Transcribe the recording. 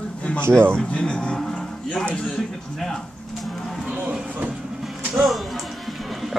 And my Chill. Virginity. Your virginity. Tickets now. Come on, fuck. No.